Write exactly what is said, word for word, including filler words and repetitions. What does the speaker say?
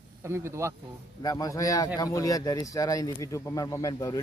Kami butuh waktu. Enggak, maksud saya, saya kamu butuh lihat dari secara individu pemain-pemain baru.